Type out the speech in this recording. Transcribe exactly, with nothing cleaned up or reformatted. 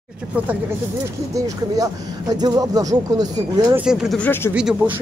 Просто так не хотят денежки, денежками я делаю обнаженку на снегу. Я всем предупреждаю, что видео больше.